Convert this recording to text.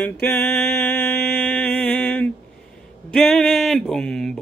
Dun, dun, dun, boom.